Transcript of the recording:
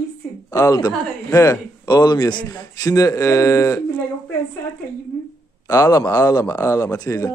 Aldım. He, oğlum yesin. Şimdi Bile yok, ben zaten yemiyorum. Ağlama ağlama ağlama teyze.